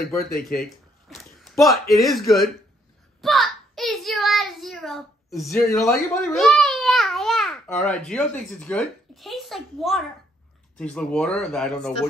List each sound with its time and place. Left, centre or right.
0.3 s speech: left
0.7 s speech: centre
3.2 s a sound: centre
5.8 s a child's voice: centre